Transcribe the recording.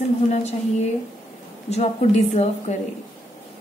होना चाहिए जो आपको डिजर्व करे।